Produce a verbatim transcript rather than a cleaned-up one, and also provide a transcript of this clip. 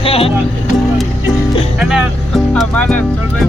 અને અમારે.